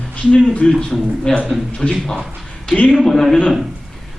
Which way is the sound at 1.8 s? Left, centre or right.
Centre.